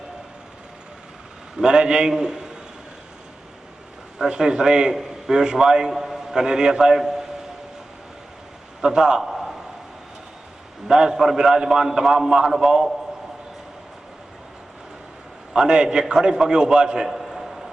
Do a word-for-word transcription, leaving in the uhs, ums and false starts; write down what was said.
Managing trustee Shri પિયુષભાઈ કનેરિયા સાહેબ તથા dice પર બિરાજમાન તમામ મહાનુભાવો અને જે ખડે પગે ઊભા છે.